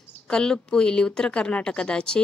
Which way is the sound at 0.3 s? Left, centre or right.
Centre.